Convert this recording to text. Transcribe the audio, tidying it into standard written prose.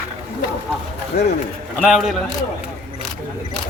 அண்ணா, எப்படி இல்லை?